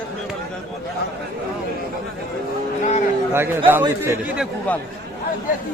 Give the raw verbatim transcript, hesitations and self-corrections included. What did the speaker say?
ভাই কিন্তু দাম দিচ্ছে এটা।